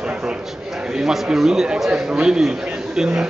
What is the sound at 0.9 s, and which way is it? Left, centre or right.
Speech, centre.